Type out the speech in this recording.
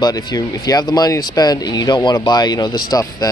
But if you have the money to spend and you don't want to buy, this stuff,